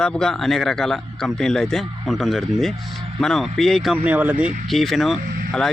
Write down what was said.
దాదాపుగా అనేక రకాల కంపెనీలు అయితే ఉండటం జరుగుతుంది. మనం పిఐ కంపెనీ వాళ్ళది కీఫెను, అలాగే.